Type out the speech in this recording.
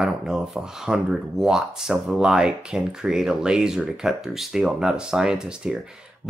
I don't know if 100 watts of light can create a laser to cut through steel. I'm not a scientist here.